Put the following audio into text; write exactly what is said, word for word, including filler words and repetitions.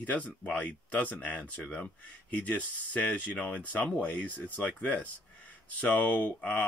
He doesn't, well, he doesn't answer them. He just says, you know, in some ways it's like this. So, uh,